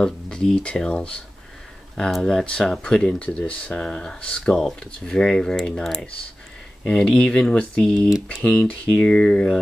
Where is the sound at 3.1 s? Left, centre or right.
Centre.